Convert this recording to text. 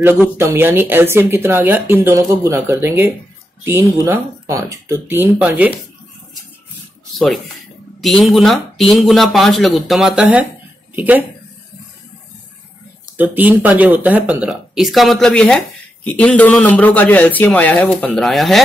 लघुत्तम यानी एलसीएम कितना आ गया, इन दोनों को गुना कर देंगे, 3 गुना 5, तो 3 पांचे सॉरी 3 गुना 5 लघुत्तम आता है, ठीक है, तो 3 पांचे होता है 15। इसका मतलब यह है कि इन दोनों नंबरों का जो एलसीएम आया है वो 15 आया है।